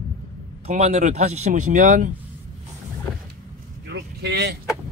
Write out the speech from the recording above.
통마늘을 다시 심으시면 이렇게.